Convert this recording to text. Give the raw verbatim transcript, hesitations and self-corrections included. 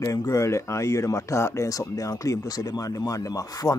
Them girl and hear them a talk them something they and claim to say the man, the man, them a family.